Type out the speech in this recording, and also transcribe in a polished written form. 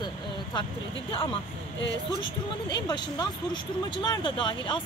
Takdir edildi ama soruşturmanın en başından soruşturmacılar da dahil.